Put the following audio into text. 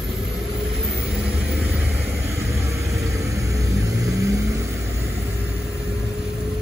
(no speech)